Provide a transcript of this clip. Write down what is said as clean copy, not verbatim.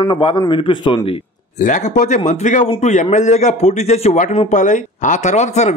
వాదన వినిపిస్తోంది. లేకపోతే మంత్రిగా ఉంటూ ఎమ్మెల్యేగా పోటీ చేసి ఓటమి పాలై ఆ తర్వాత తన